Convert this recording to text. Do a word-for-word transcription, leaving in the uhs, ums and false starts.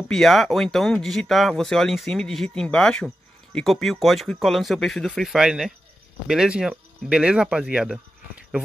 Copiar ou então digitar. Você olha em cima e digita embaixo e copia o código e cola no seu perfil do Free Fire, né? Beleza, beleza, rapaziada? Eu